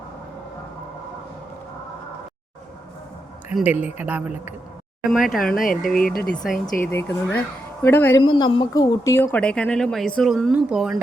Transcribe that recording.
കണ്ടില്ലേ കടാവിളക്ക്? ായിട്ടാണ് എന്റെ വീട് ഡിസൈൻ ചെയ്തേക്കുന്നത്. ഇവിടെ വരുമ്പോൾ നമുക്ക് ഊട്ടിയോ കൊടൈക്കനാലോ മൈസൂറോ ഒന്നും പോകണ്ട.